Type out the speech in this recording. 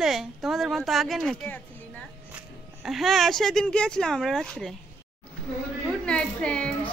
তোমাদের মতো আগের নাকি? হ্যাঁ, সেদিন গিয়েছিলাম আমরা রাত্রে। Good night friends.